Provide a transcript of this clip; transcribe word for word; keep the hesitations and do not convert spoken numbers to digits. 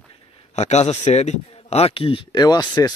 A casa sede. Aqui é o acesso.